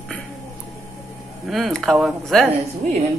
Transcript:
القوام غزال. زوين.